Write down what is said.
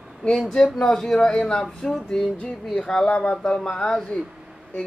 Ngincipno sira ing nafsu diincipi halawatal ma'asi. Ing.